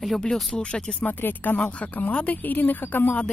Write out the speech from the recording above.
Люблю слушать и смотреть канал Хакамады, Ирины Хакамады.